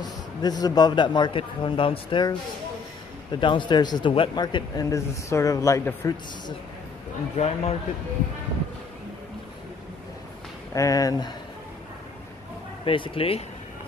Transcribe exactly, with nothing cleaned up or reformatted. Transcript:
This is above that market from downstairs. The downstairs is the wet market, and this is sort of like the fruits and dry market. And basically,